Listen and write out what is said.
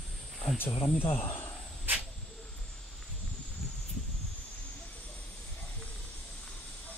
반짝을 합니다.